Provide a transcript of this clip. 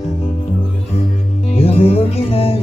You'll be looking at.